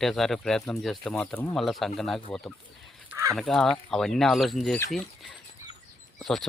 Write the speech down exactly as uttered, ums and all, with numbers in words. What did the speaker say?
ఒకటేసారి ప్రయత్నం చేస్తే మాత్రం మళ్ళీ సంకనాకి పోతాం. కనుక అవన్నీ ఆలోచన చేసి స్వచ్ఛ.